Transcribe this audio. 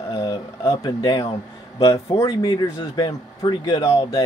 up and down. But 40 meters has been pretty good all day.